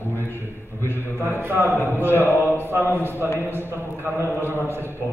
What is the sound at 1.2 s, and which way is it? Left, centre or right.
Speech, right.